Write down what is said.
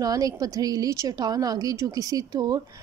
एक पथरीली चट्टान आ गई जो किसी तौर।